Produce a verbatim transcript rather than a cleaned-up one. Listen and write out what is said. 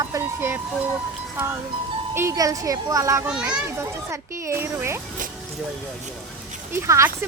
Apple shape, eagle shape అలాగ ఉన్నాయి. ఇది వచ్చేసరికి ఎయిర్వే. ఈ హార్ట్.